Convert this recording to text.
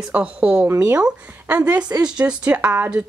A whole meal, and this is just to add